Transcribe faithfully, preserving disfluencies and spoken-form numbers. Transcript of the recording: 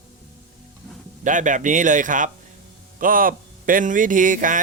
ได้แบบนี้เลยครับ ก็เป็นวิธีการ